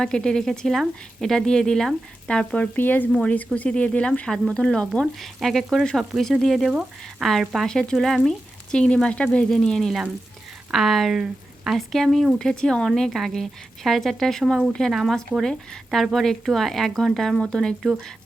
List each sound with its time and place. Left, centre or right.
0.0 s speech: centre
2.3 s speech: left
2.7 s speech: left; by 4.9 s centre
5.2 s speech: centre
6.7 s speech: centre
7.3 s speech: centre
7.7 s speech: centre
7.9 s speech: centre; by 9.5 s left
9.5 s speech: centre
10.7 s speech: centre
11.2 s a sound: centre
11.9 s speech: centre
12.4 s speech: centre